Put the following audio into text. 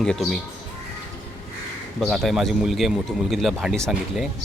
घेतो मी. बघा, आता माझी मुलगी आहे, मोठी मुलगी, तिला भांडी सांगितले.